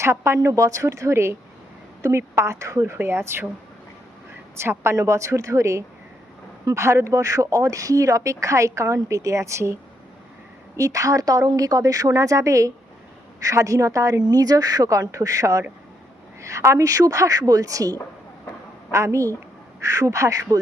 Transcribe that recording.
56 বছর ধরে তুমি পাথর হয়ে আছো। 56 বছর ধরে ভারতবর্ষ অধীর অপেক্ষায় কান পেতে আছে। ইথার তরঙ্গে কবে শোনা যাবে স্বাধীনতার নিজস্ব কণ্ঠস্বর? আমি সুভাষ বলছি, আমি সুভাষ।